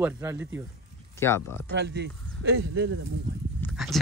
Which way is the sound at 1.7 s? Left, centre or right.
Right.